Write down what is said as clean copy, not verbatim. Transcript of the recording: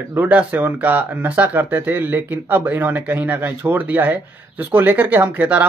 डोडा seven का नशा करते थे, लेकिन अब इन्होंने कहीं ना कहीं छोड़ दिया है, जिसको लेकर के हम खेताराम